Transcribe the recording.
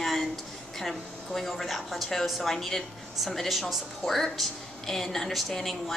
And kind of going over that plateau. So I needed some additional support in understanding.